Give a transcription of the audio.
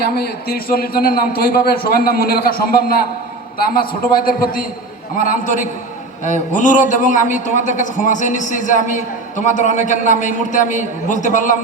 আমি 30-40 জনের নাম তো ওইভাবে সবার নাম মনে রাখা সম্ভব না। তা আমার ছোটো ভাইদের প্রতি আমার আন্তরিক অনুরোধ এবং আমি তোমাদের কাছে ক্ষমা চেয়ে নিচ্ছি যে আমি তোমাদের অনেকের নাম এই মুহূর্তে আমি বলতে পারলাম।